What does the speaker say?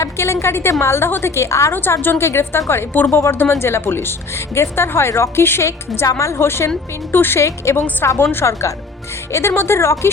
কেলেঙ্কারিতে মালদাহ থেকে আরও চারজনকে গ্রেফতার করে পূর্ব বর্ধমান জেলা পুলিশ। গ্রেফতার হয় রকি শেখ, জামাল হোসেন, পিন্টু শেখ এবং শ্রাবণ সরকার। এদের মধ্যে রকি